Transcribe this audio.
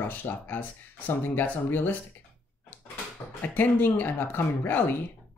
Brushed off as something that's unrealistic. Attending an upcoming rally.